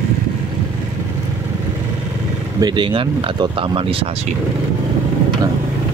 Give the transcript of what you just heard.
Bedengan atau tamanisasi. Nah,